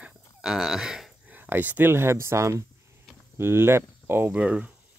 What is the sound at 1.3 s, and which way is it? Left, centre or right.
Speech, right.